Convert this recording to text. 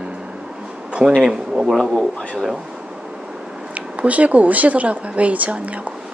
부모님이 뭐라고 하셔요? 보시고 우시더라고요. 왜 이제 왔냐고.